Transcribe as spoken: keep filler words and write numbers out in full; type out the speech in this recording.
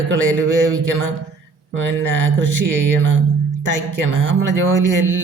അടുക്കളയിൽ വേവിക്കണം, പിന്നെ കൃഷി ചെയ്യണം, തയ്ക്കണം, നമ്മളെ ജോലിയെല്ലാം.